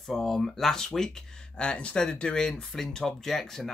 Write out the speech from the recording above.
From last week. Instead of doing flint objects and